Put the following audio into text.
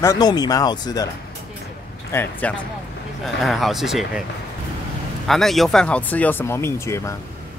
那糯米蛮好吃的啦。谢谢。哎，这样子。谢谢。嗯，好，谢谢。哎，啊，那油饭好吃有什么秘诀吗？